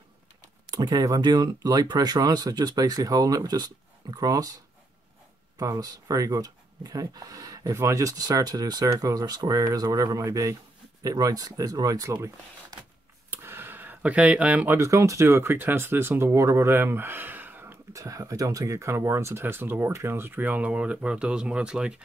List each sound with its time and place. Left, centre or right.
0.7 s speech: right
5.6 s speech: right
13.3 s a sound: right
14.8 s speech: right
17.9 s speech: right; by 22.0 s centre